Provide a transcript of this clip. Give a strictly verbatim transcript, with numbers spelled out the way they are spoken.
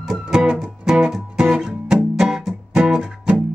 (no speech)